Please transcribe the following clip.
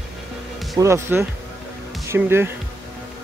Burası. Şimdi.